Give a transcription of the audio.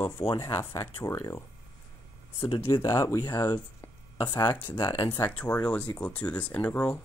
Of 1/2 factorial. So to do that, we have a fact that n factorial is equal to this integral.